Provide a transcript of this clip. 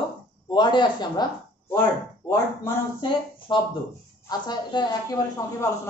ওয়ার্ডে আসি আমরা। ওয়ার্ড, ওয়ার্ড মানে হচ্ছে শব্দ। আচ্ছা, এটা একেবারে সংক্ষেপে আলোচনা।